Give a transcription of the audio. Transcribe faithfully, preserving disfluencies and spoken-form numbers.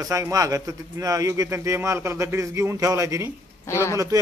सांग माग तर ते योग्य ते मालकाला ड्रेस घेऊन ठेवला तिने. त्याला म्हणलं तू.